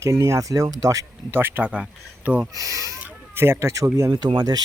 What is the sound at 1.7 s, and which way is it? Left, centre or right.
Speech, centre.